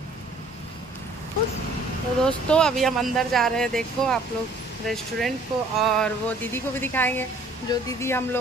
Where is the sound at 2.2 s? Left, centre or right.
Centre.